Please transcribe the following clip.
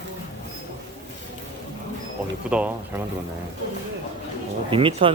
예쁘다. 잘 만들었네. 밋밋한.